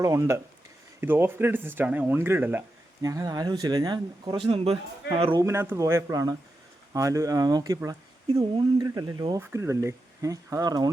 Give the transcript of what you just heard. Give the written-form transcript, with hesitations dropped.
ഉണ്ട്. ഇത് off grid സിസ്റ്റമാണ്, ഓൺ ഗ്രിഡ് അല്ല. ഞാനത് ആലോചിച്ചില്ല. ഞാൻ കുറച്ച് മുമ്പ് ആ റൂമിനകത്ത് പോയപ്പോഴാണ് നോക്കിയപ്പോഴാണ് ഇത് ഓൺ ഗ്രിഡ് അല്ലേ, ഓഫ് ഗ്രിഡ് അല്ലേ? അതാ പറഞ്ഞത്. ഓൺ.